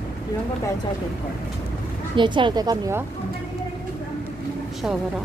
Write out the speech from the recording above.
이런 거 다 될 거야. Jajal tekon ya. Shower.